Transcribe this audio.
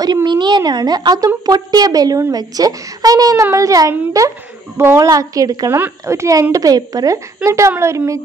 ഒരു മിനിയനാണ്, അതും പൊട്ടിയ ബലൂൺ വെച്ച്. അതിനെ നമ്മൾ രണ്ട് ബോളാക്കി എടുക്കണം, ഒരു രണ്ട് പേപ്പർ. എന്നിട്ട് നമ്മൾ ഒരുമിച്ച്.